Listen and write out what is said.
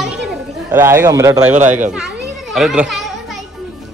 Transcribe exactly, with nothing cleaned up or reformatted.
अरे आएगा मेरा ड्राइवर आएगा अभी। अरे।